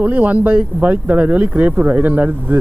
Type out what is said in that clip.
Only one bike that I really crave to ride, and that is this.